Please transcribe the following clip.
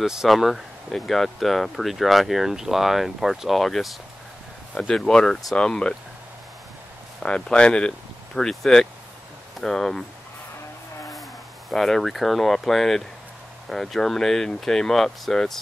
This summer it got pretty dry here in July and parts of August. I did water it some, but I had planted it pretty thick. About every kernel I planted germinated and came up, so it's